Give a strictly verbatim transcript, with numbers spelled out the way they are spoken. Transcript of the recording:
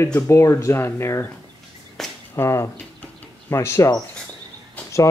The boards on there uh, myself. So.